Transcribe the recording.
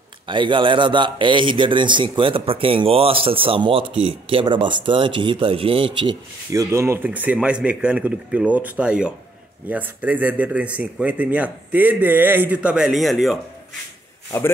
Aí galera da RD350, para quem gosta dessa moto que quebra bastante, irrita a gente, e o dono tem que ser mais mecânico do que piloto, tá aí, ó. Minhas 3 RD350 e minha TDR de tabelinha ali, ó.